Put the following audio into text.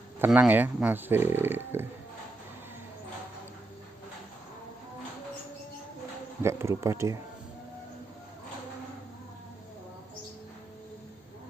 Tenang ya, masih nggak berubah dia.